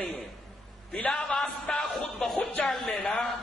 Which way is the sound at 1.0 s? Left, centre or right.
Left.